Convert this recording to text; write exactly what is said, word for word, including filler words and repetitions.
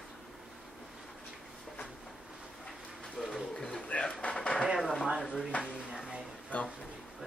You can do that. I have a Monteverdi meeting that night at No. five thirty, but.